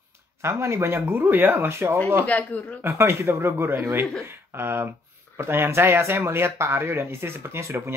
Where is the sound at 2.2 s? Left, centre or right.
Centre.